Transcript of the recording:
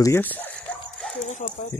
Días.